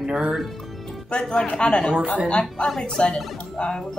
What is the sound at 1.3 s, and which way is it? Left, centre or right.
Speech, centre.